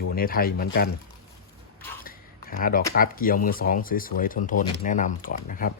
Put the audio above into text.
อยู่ในไทยเหมือนกัน หาดอกตาบเกลียวมือสองสวยๆทนๆแนะนำก่อนนะครับ